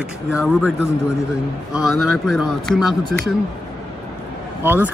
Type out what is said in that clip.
Yeah, Rubic doesn't do anything. And then I played 2 Mathematician. Oh, this